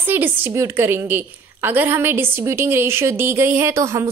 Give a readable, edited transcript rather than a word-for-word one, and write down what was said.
Distribute करेंगे? अगर हमें डिस्ट्रीब्यूटिंग रेशियो दी गई है तो हम